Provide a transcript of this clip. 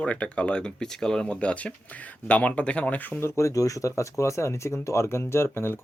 একটা কালার, একদম পিচ কালারের মধ্যে আছে। দামানটা দেখেন অনেক সুন্দর করে জরি সুতার কাজ করা আছে, আর নিচে কিন্তু অর্গানজার প্যানেল।